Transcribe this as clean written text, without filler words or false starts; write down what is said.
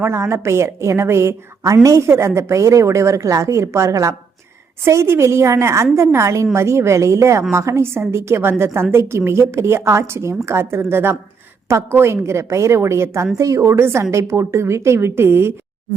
பரவலான பெயர். எனவே அநேகர் அந்த பெயரை உடையவர்களாக இருப்பார்களாம். செய்தி வெளியான அந்த நாளின் மதிய வேளையில மகனை சந்திக்க வந்த தந்தைக்கு மிகப்பெரிய ஆச்சரியம் காத்திருந்ததாம். பக்கோ என்கிற பெயரை உடைய தந்தையோடு சண்டை போட்டு வீட்டை விட்டு